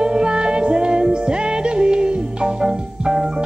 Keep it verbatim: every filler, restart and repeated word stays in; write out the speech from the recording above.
Rise and say to me.